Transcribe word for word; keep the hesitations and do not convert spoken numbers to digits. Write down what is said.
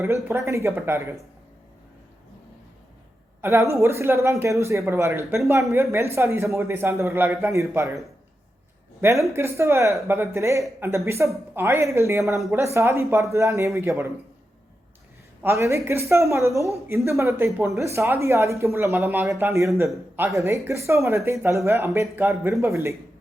புறக்கணிக்கப்பட்டார்கள். அதாவது ஒரு சிலர் தான் தேர்வு செய்யப்படுவார்கள். பெரும்பான்மையோர் மேல் சாதி சமூகத்தை சார்ந்தவர்களாகத்தான் இருப்பார்கள். மேலும் கிறிஸ்தவ மதத்திலே அந்த பிஷப் ஆயர்கள் நியமனம் கூட சாதி பார்த்து தான் நியமிக்கப்படும். ஆகவே கிறிஸ்தவ மதமும் இந்து மதத்தை போன்று சாதி ஆதிக்கமுள்ள மதமாகத்தான் இருந்தது. ஆகவே கிறிஸ்தவ மதத்தை தழுவ அம்பேத்கர் விரும்பவில்லை.